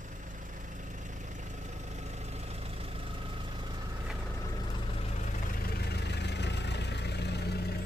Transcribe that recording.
(no speech)